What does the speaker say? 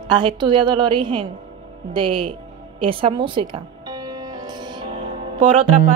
¿Has estudiado el origen de esa música? Por otra